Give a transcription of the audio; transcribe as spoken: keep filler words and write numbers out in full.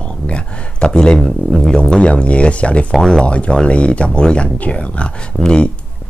嘅。特別你唔唔用嗰樣嘢嘅時候，你放耐咗你就冇咗印象啊。咁你。